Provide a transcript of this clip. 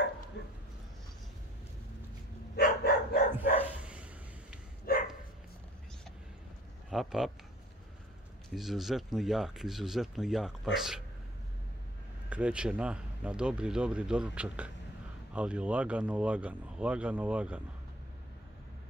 Up, up. Izuzetno jak, izuzetno jak pas. Kreće na dobri, dobri doručak, ali lagano, lagano, lagano, lagano.